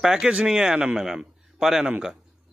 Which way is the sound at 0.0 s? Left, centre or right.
Centre.